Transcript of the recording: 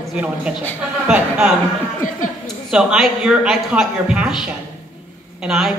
Because we don't want to touch it. But so I caught your passion, and I